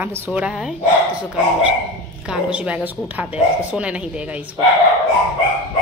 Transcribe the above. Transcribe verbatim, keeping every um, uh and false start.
से सो रहा है तो उसको कान कान को चिबाएगा, उसको उठा देगा, उसको सोने नहीं देगा इसको।